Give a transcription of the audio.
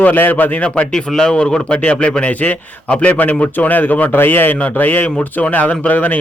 ஒரு லேயர் பார்த்தீங்கன்னா பட்டி ஃபுல்லாக ஒரு கோட் பட்டி அப்ளை பண்ணியாச்சு. அப்ளை பண்ணி முடிச்ச உடனே அதுக்கப்புறம் ட்ரை ஆகிடணும். ட்ரை ஆகி முடிச்ச உடனே அதன் பிறகு தான் நீங்கள்.